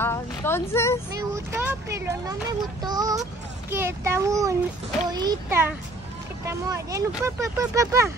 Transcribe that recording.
Entonces. Me gustó, pero no me gustó que estaba ahorita. Que estamos allá. Pa, pa, pa, pa, pa.